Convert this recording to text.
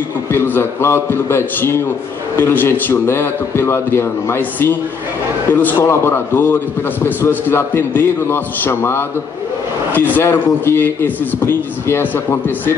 Pelo Zé Cláudio, pelo Betinho, pelo Gentil Neto, pelo Adriano, mas sim pelos colaboradores, pelas pessoas que atenderam o nosso chamado, fizeram com que esses brindes viessem a acontecer.